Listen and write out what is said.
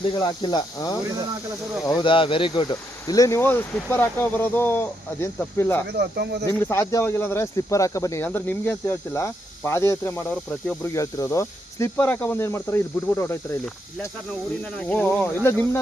ಹಾಕಿಲ್ಲ. ಹೌದಾ, very good. ಇಲ್ಲಿ ನೀವು ಸ್ಲಿಪ್ಪರ್ ಹಾಕೋ ಬರೋದು ಅದೇನು ತಪ್ಪಿಲ್ಲ. ನಿಮ್ಗೆ ಸಾಧ್ಯವಾಗಿಲ್ಲ ಅಂದ್ರೆ ಸ್ಲಿಪ್ಪರ್ ಹಾಕ ಬನ್ನಿ. ಅಂದ್ರೆ ನಿಮ್ಗೆ ಅಂತ ಹೇಳ್ತಿಲ್ಲ, ಪಾದಯಾತ್ರೆ ಮಾಡೋರು ಪ್ರತಿಯೊಬ್ಬರಿಗೆ ಹೇಳ್ತಿರೋದು. ಸ್ಲಿಪ್ಪರ್ ಹಾಕ ಬಂದು ಏನು ಮಾಡ್ತಾರೆ, ಇಲ್ಲಿ ಬಿಟ್ಬಿಟ್ಟು ಹೊರಟೋಯ್ತಾರೆ ಇಲ್ಲಿ. ಇಲ್ಲ ಸರ್, ನಾವು ಊರಿಂದ. ಓ ಇಲ್ಲ, ನಿಮ್ಮ.